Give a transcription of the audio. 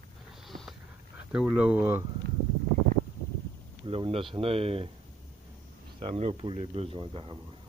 حتى ولاو الناس هنا يستعملوه pour les besoins تاعهم.